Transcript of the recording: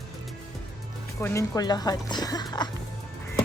Kunin ko lahat.